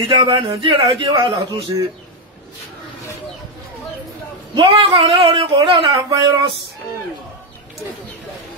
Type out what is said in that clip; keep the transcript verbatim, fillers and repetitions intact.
Ìjọba Nàìjíríà kí wà látúnṣe. Mo wá kàn lórí corona virus.